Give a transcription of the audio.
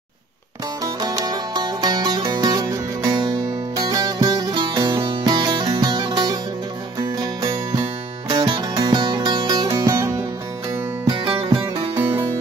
(no speech)